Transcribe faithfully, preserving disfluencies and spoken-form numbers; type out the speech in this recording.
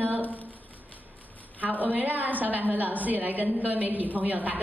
呢？好，我们让小百合老师也来跟各位媒体朋友打个。